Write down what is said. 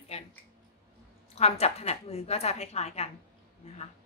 กัน ความจับถนัดมือก็จะคล้ายๆกันนะคะ